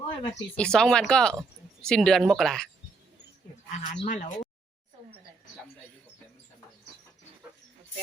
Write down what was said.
อีก2 วันก็สิ้นเดือนมกรา อาหารมาแล้ว จำได้อยู่กับแต่มันจำได้